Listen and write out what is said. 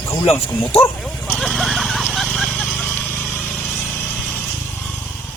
Kulang sa kong motor.